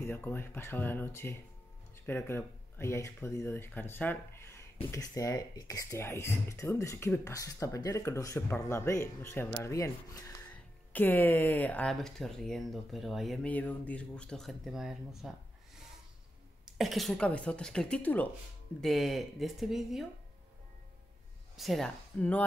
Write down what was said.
¿Cómo habéis pasado la noche? Espero que hayáis podido descansar y que esteáis. ¿Este dónde? ¿Qué me pasa esta mañana? Que no sé hablar bien, no sé hablar bien. Que ahora me estoy riendo, pero ayer me llevé un disgusto, gente más hermosa. Es que soy cabezota. Es que el título de este vídeo será No.